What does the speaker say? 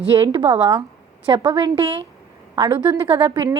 ఏంటి బావా చెప్పవేంటి? అడుగుతుంది కదా పిన్ని.